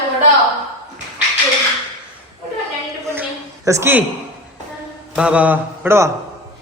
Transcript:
കേട്ടോ. എസ്കി, വാ വാ വാ, ഇവിടെ വാ.